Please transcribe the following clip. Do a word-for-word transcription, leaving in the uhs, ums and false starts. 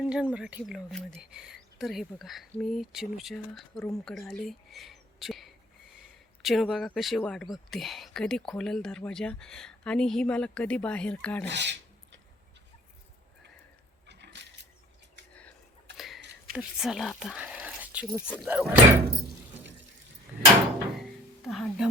रंजन मराठी ब्लॉगमध्ये. तर हे बघा, मी चिनूच्या रूमकडं आले. चि चिनू बघा कशी वाट बघते, कधी खोलल दरवाजा आणि ही मला कधी बाहेर काढल. तर चला आता चिनूचा दरवाजा. तर हा.